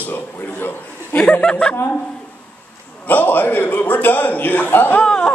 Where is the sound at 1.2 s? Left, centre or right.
Left.